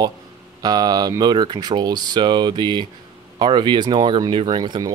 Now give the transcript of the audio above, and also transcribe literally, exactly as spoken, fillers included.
uh, motor controls, so the R O V is no longer maneuvering within the